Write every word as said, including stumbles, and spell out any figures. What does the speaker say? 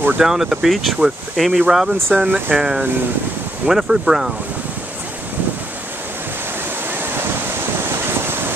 We're down at the beach with Amy Robinson and Winifred Brown.